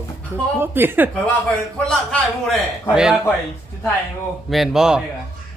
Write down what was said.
บ่เปลี่ยน ข่อยว่าข่อยคนละค่ายหมู่แน่ ข่อยว่าข่อยสุดท้ายหมู่ แม่นบ่ นี่นะ